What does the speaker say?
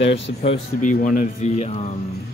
They're supposed to be one of the